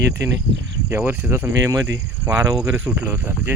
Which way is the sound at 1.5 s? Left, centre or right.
Right.